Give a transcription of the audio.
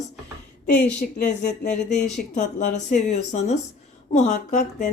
Değişik lezzetleri, değişik tatları seviyorsanız muhakkak deneyin.